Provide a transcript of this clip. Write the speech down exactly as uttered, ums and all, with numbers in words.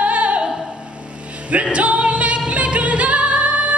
But don't make me close.